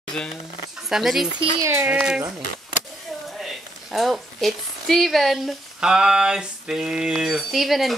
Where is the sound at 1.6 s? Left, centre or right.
Right.